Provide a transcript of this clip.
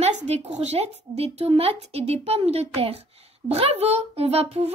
Des courgettes, des tomates et des pommes de terre. Bravo, on va pouvoir.